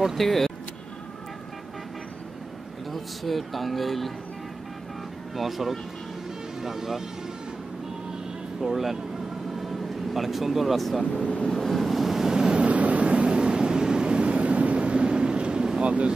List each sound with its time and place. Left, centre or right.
0.2 s speech: centre
2.9 s speech: centre
5.3 s speech: centre
8.5 s speech: centre
9.6 s vehicle: centre
11.4 s wind noise: centre
12.5 s vehicle: right
15.8 s speech: right